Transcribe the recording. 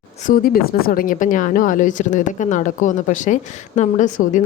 സൂതി business തുടങ്ങിയപ്പോൾ ഞാനും ആലോചിച്ചിരുന്നു ഇതൊക്കെ നടക്കുമെന്ന്. പക്ഷേ നമ്മുടെ സൂതി